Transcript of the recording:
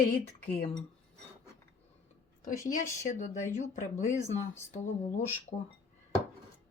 Рідким. Тож я ще додаю приблизно столову ложку.